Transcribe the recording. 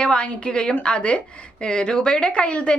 വാങ്ങിക്കുകയും അത് രൂപയുടെ കയ്യിൽ തന്നെ.